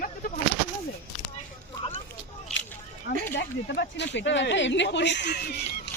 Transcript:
আমি দেখ যেতে পারছি না, পেটে ব্যথা এমনি করে।